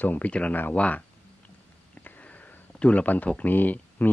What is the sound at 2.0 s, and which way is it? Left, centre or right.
Speech, left.